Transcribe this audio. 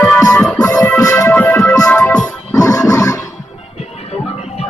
(no speech)